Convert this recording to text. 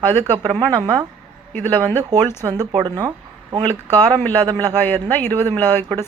அதுக்கப்புறமா நம்ம இதில் வந்து ஹோல்ஸ் வந்து போடணும். உங்களுக்கு காரம் இல்லாத மிளகாய் இருந்தால் 20 மிளகாய் கூட.